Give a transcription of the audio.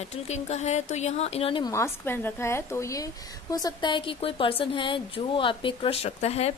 Metal king का है तो यहाँ इन्होंने मास्क पहन रखा है, तो ये हो सकता है कि कोई पर्सन है जो आप पे क्रश रखता है।